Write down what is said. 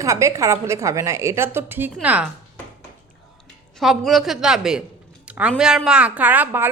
খাবে, খারাপ হলে খাবে না, এটা তো ঠিক না। সবগুলো খেতে হবে। আমি আর মা খারাপ ভালো।